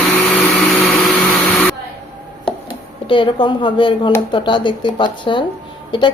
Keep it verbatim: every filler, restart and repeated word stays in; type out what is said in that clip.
এটা এরকম হবে এর ঘনত্বটা, দেখতেই পাচ্ছেন। এটা।